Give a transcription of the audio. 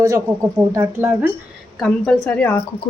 రోజు ఒక్కొక్క పూట అట్లాగా కంపల్సరీ ఆకుకూర.